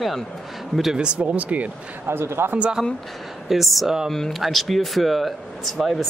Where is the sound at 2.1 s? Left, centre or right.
Right.